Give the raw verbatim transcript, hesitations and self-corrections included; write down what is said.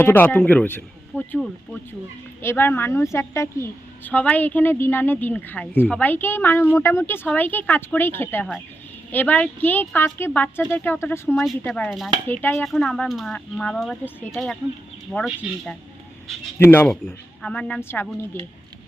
কতটা আতঙ্কে রয়েছেন? প্রচুর প্রচুর। এবার মানুষ একটা কি, সবাই এখানে দিন আনে দিন খায়, হুম। সবাইকেই মানে মোটামুটি সবাইকেই কাজ করেই খেতে হয়। এবার কে কাকে বাচ্চাদেরকে অতটা সময় দিতে পারে না, সেটাই এখন আমার মা মা বাবাদের সেটাই এখন বড় চিন্তা। কি নাম আপনার? আমার নাম শ্রাবণী দে।